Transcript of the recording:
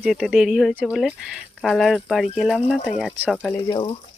যেতে দেরি হয়েছে বলে কাল আর বাড়ি গেলাম না, তাই আজ সকালে যাব।